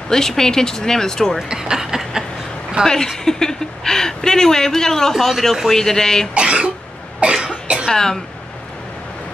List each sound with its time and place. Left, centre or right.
0.1 s speech: centre
1.5 s speech: centre
2.8 s speech: centre
6.3 s speech: right
7.2 s cough: right
7.9 s speech: centre